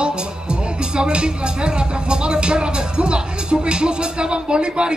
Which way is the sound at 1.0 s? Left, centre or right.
Right.